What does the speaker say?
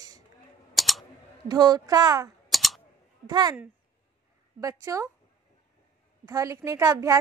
धोखा, धन। बच्चों, ध लिखने का अभ्यास।